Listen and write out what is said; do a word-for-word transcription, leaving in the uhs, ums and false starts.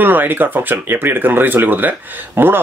ID card function எப்படி எடுக்கிறதையும் சொல்லி கொடுத்துட்டேன். மூணாவது.